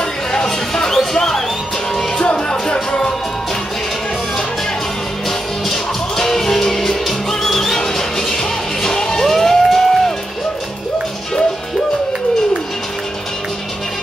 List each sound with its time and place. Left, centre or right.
0.0 s music: centre
5.7 s music: centre